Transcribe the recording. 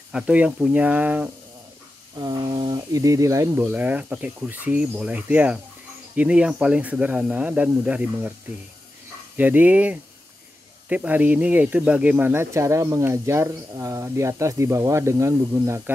Atau yang punya ide-ide lain boleh, pakai kursi boleh itu ya. Ini yang paling sederhana dan mudah dimengerti. Jadi tip hari ini yaitu bagaimana cara mengajar di atas di bawah dengan menggunakan.